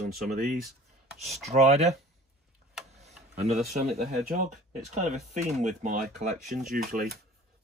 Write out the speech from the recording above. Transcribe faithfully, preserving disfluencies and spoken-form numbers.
On some of these. Strider. Another Sonic the Hedgehog. It's kind of a theme with my collections, usually.